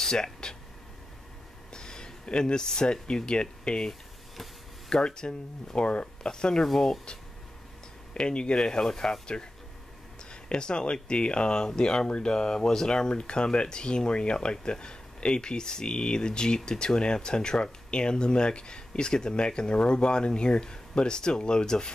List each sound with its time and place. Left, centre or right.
0.0 s a sound: centre
1.7 s speech: centre
6.6 s speech: centre
8.1 s speech: left
8.8 s speech: centre